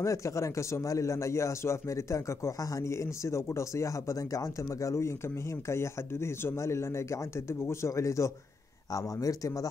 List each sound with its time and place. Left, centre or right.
0.0 s a man's voice: left